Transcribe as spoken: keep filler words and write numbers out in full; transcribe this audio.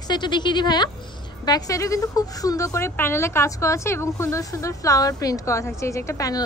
সাইডটা দেখিয়ে দিই ভাইয়া। ব্যাক সাইডেও কিন্তু খুব সুন্দর করে প্যানেলে কাজ করা আছে এবং সুন্দর সুন্দর ফ্লাওয়ার প্রিন্ট করা থাকছে। এই যে একটা প্যানেল।